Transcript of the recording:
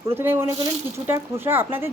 প্রথমে মনে করলেন কিছুটা খোসা আপনাদের।